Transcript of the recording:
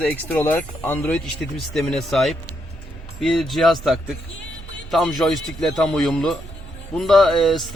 Ekstra olarak Android işletim sistemine sahip bir cihaz taktık. Tam joystickle tam uyumlu. Bunda